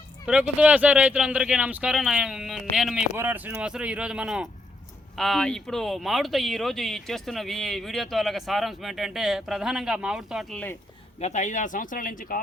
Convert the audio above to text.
ప్రకృతి వ్యవసాయ రైతులందరికీ నమస్కారం. నేను మీ బోరాడు శ్రీనివాసరావు. ఈరోజు మనం ఇప్పుడు మామిడితో ఈరోజు ఈ చేస్తున్న వీడియోతో అలాగే సారాంశం ఏంటంటే, ప్రధానంగా మామిడి తోటల్ని గత 5-6 సంవత్సరాల నుంచి